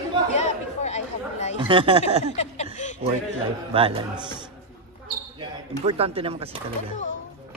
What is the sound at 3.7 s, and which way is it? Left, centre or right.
A man's voice, centre.